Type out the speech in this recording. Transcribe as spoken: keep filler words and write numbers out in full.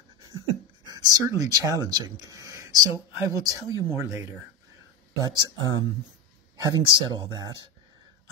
Certainly challenging. So I will tell you more later. But um, having said all that,